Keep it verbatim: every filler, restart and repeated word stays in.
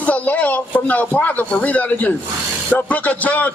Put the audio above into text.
Is a law from the Apocrypha. Read that again. The book of John.